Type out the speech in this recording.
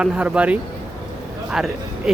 আনহার বাড়ি। আর।